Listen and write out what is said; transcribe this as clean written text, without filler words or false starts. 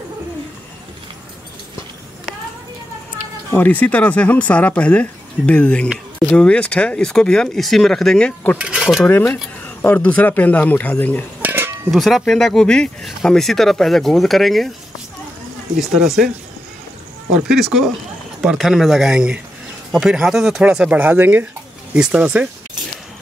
और इसी तरह से हम सारा पहले बेल देंगे। जो वेस्ट है इसको भी हम इसी में रख देंगे कटोरे में, और दूसरा पेंदा हम उठा देंगे। दूसरा पेंदा को भी हम इसी तरह पहले गोल करेंगे इस तरह से, और फिर इसको परथन में लगाएंगे और फिर हाथों से थोड़ा सा बढ़ा देंगे इस तरह से।